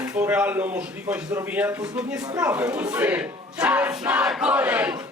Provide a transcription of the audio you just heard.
To realną możliwość zrobienia to zgodnie z prawem. Czas na kolej!